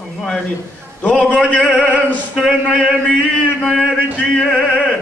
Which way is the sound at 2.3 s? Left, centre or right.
Centre.